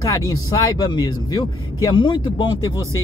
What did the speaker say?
Carinho, saiba mesmo, viu? Que é muito bom ter você.